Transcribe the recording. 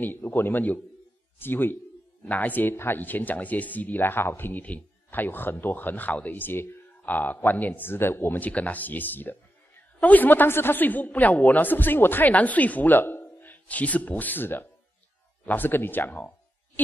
如果你们有机会拿一些他以前讲的一些 CD 来好好听一听，他有很多很好的一些观念，值得我们去跟他学习的。那为什么当时他说服不了我呢？是不是因为我太难说服了？其实不是的。老实跟你讲哦。